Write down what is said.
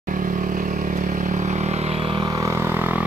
(no speech)